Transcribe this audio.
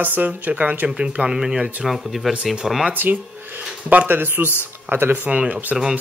Cel care începem prin planul meniu adițional cu diverse informații. În partea de sus a telefonului observăm.